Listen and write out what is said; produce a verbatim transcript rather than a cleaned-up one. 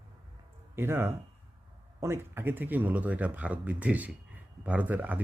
এরা অনেক আগে থেকেই মূলত এটা ভারত বিদ্বেষী, ভারতের আদি।